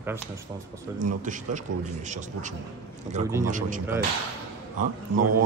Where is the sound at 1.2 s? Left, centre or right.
Right.